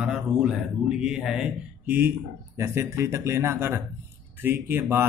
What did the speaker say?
हमारा रूल है, रूल ये है कि जैसे 3 तक लेना, अगर 3 के बाद।